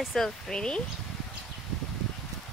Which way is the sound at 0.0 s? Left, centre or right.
Centre.